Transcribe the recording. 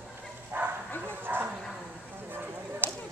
I have to come down and.